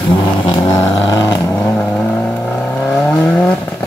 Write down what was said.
(no speech)